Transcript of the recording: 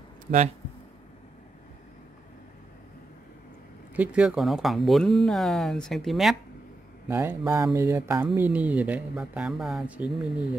Đây. Kích thước của nó khoảng 4 cm. Đấy, 38 mini gì đấy, 38 39 mini gì.